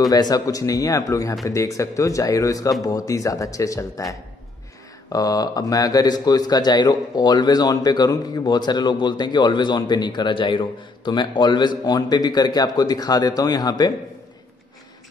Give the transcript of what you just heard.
तो वैसा कुछ नहीं है, आप लोग यहाँ पे देख सकते हो जायरो इसका बहुत ही ज़्यादा अच्छे चलता है। अब मैं अगर इसका जायरो ऑलवेज ऑन पे करूँ, क्योंकि बहुत सारे लोग बोलते हैं कि ऑलवेज ऑन पे नहीं करा जायरो, तो मैं ऑलवेज ऑन पे भी करके आपको दिखा देता हूँ यहाँ पे।